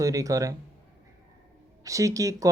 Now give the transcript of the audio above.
তৈরি করে। She কি।